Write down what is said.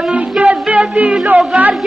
Και δεν τη λογαριάζω.